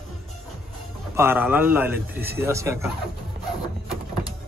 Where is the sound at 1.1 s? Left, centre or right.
Centre.